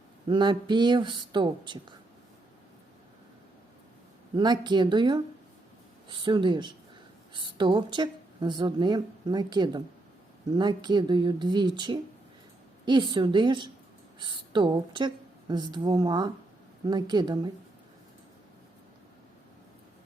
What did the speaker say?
Напівстовпчик. Накидую сюди ж стовпчик з одним накидом. Накидую двічі і сюди ж стовпчик з двома накидами.